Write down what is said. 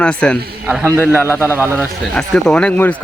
আছেন? আলহামদুলিল্লাহ, আল্লাহ তাআলা ভালো রাখছে। আজকে তো অনেক মরিচ।